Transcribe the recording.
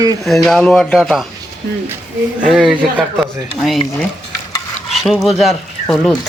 এই যে আলু আর ডাটা এই যে কাটতাছে, এই যে সবুজ আর হলুদ।